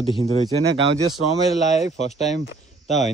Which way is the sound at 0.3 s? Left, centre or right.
Centre.